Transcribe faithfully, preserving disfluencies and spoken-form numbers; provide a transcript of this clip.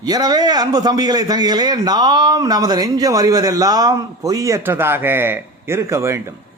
எனவே அன்பு தம்பிகளே, தங்கிகளே, நாம் நமது நெஞ்சம் அறிவதெல்லாம் பொய்யற்றதாக இருக்க வேண்டும்.